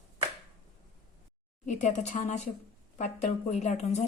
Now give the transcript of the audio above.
इथे आता छान अशी पातळ पोळी लाटून झाली.